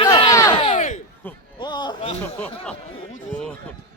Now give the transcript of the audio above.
와.